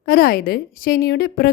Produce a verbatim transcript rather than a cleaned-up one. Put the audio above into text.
അതായത് ശനിയുടെ.